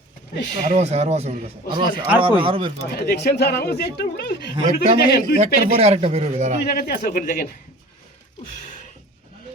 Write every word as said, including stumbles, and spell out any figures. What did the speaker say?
আরো আছে, আরো আছে ওর কাছে। আরো আছে, আরো আরো আরো বের করো। দেখছেন স্যার, আমার কাছে একটা একটা মানে একটার পরে আরেকটা বের হবে, দাঁড়া। দুই জায়গাতে আছে, ওখানে দেখেন।